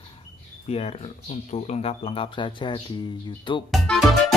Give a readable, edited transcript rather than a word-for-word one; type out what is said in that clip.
Biar untuk lengkap-lengkap saja di YouTube.